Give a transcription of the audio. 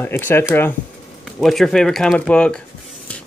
Etc. What's your favorite comic book?